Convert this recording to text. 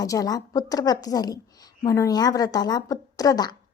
राजाला पुत्रप्राप्ती झाली, म्हणून या व्रताला पुत्रदा.